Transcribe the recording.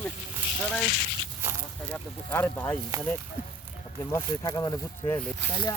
আরে ভাই, এখানে আপনি মশারি থাকা মানে বুঝছেন। তাহলে।